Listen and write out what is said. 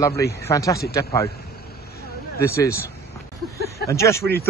Lovely, fantastic depot this is. And just when you